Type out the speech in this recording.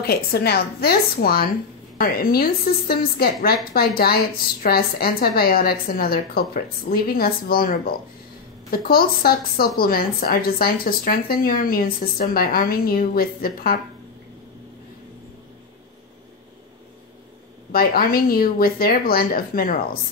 Okay, so now this one, our immune systems get wrecked by diet, stress, antibiotics, and other culprits, leaving us vulnerable. The Coldsuck supplements are designed to strengthen your immune system by arming you with their blend of minerals.